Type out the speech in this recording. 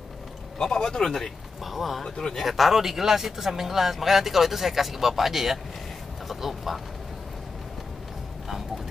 Bapak bawa turun tadi? Bawa. Bawa turun ya? Saya taruh di gelas itu, samping gelas. Makanya nanti kalau itu saya kasih ke Bapak aja ya. Takut lupa. Lampu.